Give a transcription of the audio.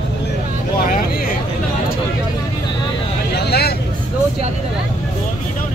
वो आया नहीं। 240।